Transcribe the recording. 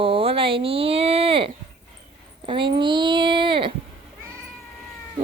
อะไรเนี่ย อะไรเนี่ย